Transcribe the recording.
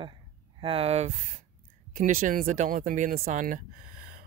have conditions that don't let them be in the sun.